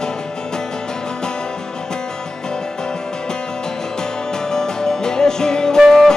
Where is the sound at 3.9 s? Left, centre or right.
Centre.